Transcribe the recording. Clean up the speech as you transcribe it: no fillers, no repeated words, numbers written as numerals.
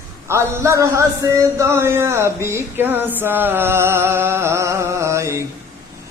Allar hañsé doya bikká sai.